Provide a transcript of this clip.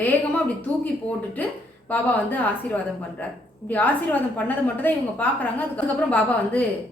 வேகமாக அப்படி தூக்கி போட்டுட்டு பாபா வந்து ஆசீர்வாதம் பண்றார். இப்படி ஆசீர்வாதம் பண்ணதை மட்டும் தான் இவங்க பார்க்குறாங்க. அதுக்கப்புறம் பாபா வந்து